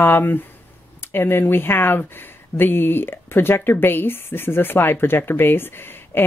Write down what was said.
And then we have the projector base. This is a slide projector base.